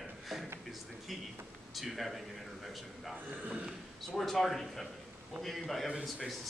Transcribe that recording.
Is the key to having an intervention adopted. So we're a targeting company. What we mean by evidence-based